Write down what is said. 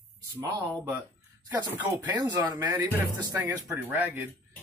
Small, but it's got some cool pins on it, man. Even if this thing is pretty ragged.